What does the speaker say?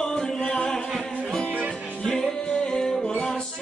Morning light. Yeah, well, I.